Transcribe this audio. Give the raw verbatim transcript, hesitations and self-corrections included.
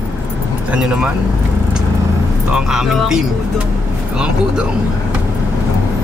Kita nyo naman. Ito ang aming team. Pudong. Gawang Pudong.